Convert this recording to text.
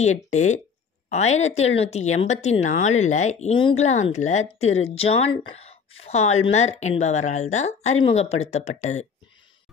8 1784இல் இங்கிலாந்தில் திரு John Palmer என்பவரால் தான் அறிமுகப்படுத்தப்பட்டது.